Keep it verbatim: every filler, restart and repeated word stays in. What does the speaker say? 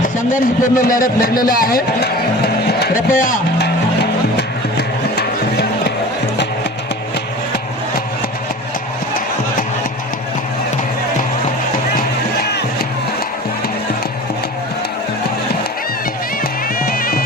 संघर्षपूर्ण लढत लढलेले आहे. कृपया.